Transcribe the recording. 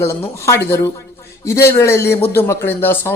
ಹಾಡಿದರು. ಇದೇ ವೇಳೆಯಲ್ಲಿ ಮುದ್ದು ಮಕ್ಕಳಿಂದ.